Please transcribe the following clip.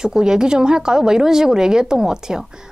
얘기 좀 할까요? 막 이런 식으로 얘기했던 것 같아요.